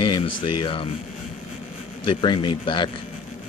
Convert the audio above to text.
Games, they bring me back.